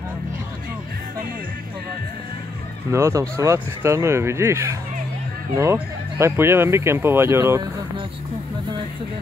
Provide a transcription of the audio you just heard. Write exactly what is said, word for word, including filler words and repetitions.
No, tam Slováci stanujú, vidíš? No, tak pôjdeme my kempovať o rok. Za značku? Mercedes.